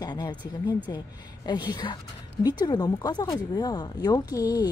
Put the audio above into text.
않아요. 지금 현재 여기가 밑으로 너무 꺼져가지고요. 여기.